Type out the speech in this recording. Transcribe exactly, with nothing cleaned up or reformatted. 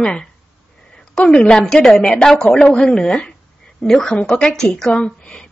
À, con đừng làm cho đời mẹ đau khổ lâu hơn nữa. Nếu không có các chị con,